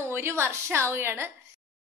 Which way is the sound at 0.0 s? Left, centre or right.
Right.